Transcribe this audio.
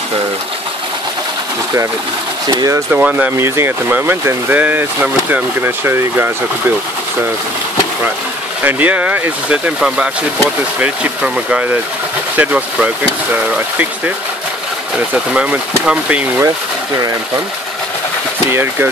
So just to have it. See, here's the one that I'm using at the moment, and there's number two. I'm going to show you guys how to build. So, right. And here is a ZM pump. I actually bought this very cheap from a guy that said it was broken, so I fixed it. And it's at the moment pumping with the ram pump. See, here it goes.